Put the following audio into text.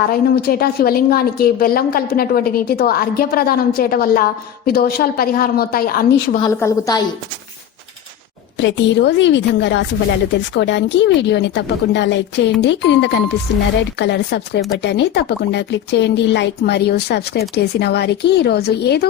పారాయణము చేట, శివలింగానికి బెల్లం కలిపినటువంటి నీటితో అర్ఘ్యప్రదానం చేయటం వల్ల మీ దోషాలు పరిహారం అవుతాయి, అన్ని శుభాలు కలుగుతాయి. ప్రతిరోజు ఈ విధంగా రాశి ఫలాలు తెలుసుకోవడానికి వీడియోని తప్పకుండా లైక్ చేయండి. క్రింద కనిపిస్తున్న red colour subscribe button ని తప్పకుండా క్లిక్ చేయండి. లైక్ మరియు సబ్స్క్రైబ్ చేసిన వారికి ఈ రోజు ఏదో